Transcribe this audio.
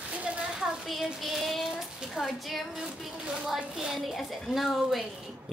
You're gonna happy again because Jim will bring you a lot of candy. I said, no way.